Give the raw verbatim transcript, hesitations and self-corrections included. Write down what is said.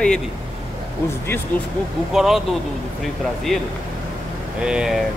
Ele. Os discos, o, o Corolla do, do, do freio traseiro, é,